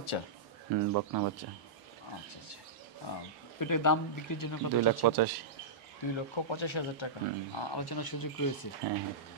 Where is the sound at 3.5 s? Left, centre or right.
Left.